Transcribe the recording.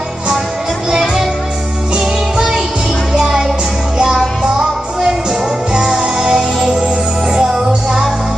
คำเล็กๆที่ไม่ยิ่งใหญ่ อยากบอกด้วยหัวใจ เรารัก